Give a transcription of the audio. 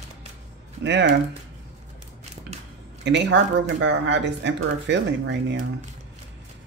Yeah. And they heartbroken about how this Emperor feeling right now.